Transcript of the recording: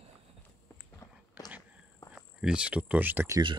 Видите, тут тоже такие же.